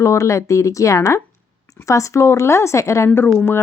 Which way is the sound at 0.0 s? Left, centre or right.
Left.